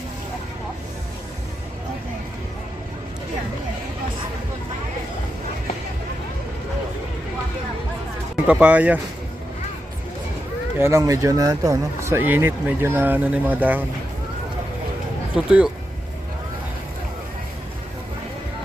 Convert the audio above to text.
Papaya. Kaya lang medyo na to, no? Sa init, medyo na ano na yung mga dahon. Tutuyo.